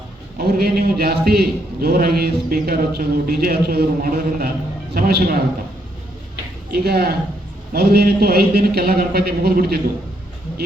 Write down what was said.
ಅವ್ರಿಗೆ ನೀವು ಜಾಸ್ತಿ ಜೋರಾಗಿ ಸ್ಪೀಕರ್ ಹಚ್ಚೋದು, ಡಿಜೆ ಹಚ್ಚೋದು ಮಾಡೋದ್ರಿಂದ ಸಮಸ್ಯೆಗಳಾಗುತ್ತೆ. ಈಗ ಮೊದಲೇನಿತ್ತು, 5 ದಿನಕ್ಕೆಲ್ಲ ಗಣಪತಿ ಮುಗಿದು ಬಿಡ್ತಿದ್ವು.